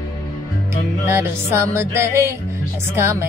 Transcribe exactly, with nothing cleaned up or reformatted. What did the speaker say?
Another summer day has come.